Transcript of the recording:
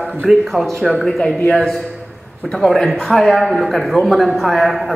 Greek culture, Greek ideas. We talk about empire, we look at Roman Empire.